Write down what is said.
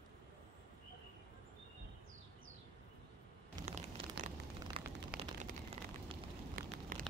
(no speech)